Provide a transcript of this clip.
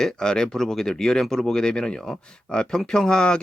램프를 보게 되면, rear 램프를 보게 되면은요, 평평하게.